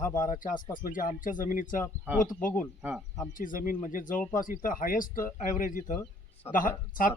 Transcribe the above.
10-12च्या आसपास, म्हणजे आमच्या जमिनीचा पोत बघून आमची जमीन म्हणजे जवळपास इथं हायेस्ट ॲव्हरेज इथं 10 7.